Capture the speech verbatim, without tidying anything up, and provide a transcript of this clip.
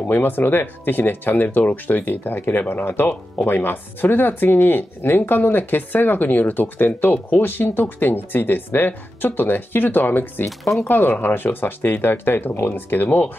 思いますので、ぜひね、チャンネル登録しておいていただければなと思います。それでは次に、年間のね、決済額による特典と更新特典についてですね、ちょっとね、ヒルトンアメックス一般カードの話をさせていただきたいと思うんですけども、